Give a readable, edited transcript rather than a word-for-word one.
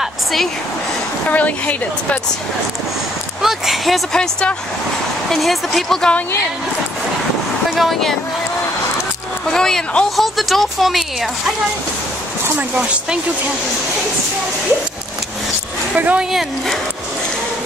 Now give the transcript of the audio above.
See? I really hate it, but look, here's a poster, and here's the people going in. We're going in. We're going in. Oh, hold the door for me. I got it. Oh my gosh, thank you, Kathy. We're going in.